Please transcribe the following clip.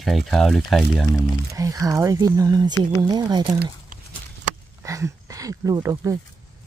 ไข่ขาวหรือไข่เหลืองเนี่ยมึง ไข่ขาว ไอ้พี่น้องนึงเช็คเบิ่งแล้วไข่ทางไหน หลุดออกเลย